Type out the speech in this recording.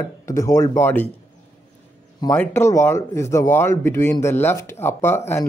To the whole body. Mitral valve is the valve between the left upper and